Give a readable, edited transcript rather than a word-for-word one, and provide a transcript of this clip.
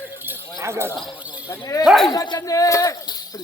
ஆகாதா. கண்ணே, கண்ணே.